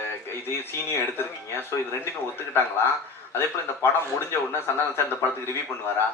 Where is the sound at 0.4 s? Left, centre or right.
Left.